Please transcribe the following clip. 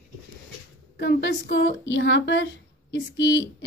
compass को यहाँ पर इसकी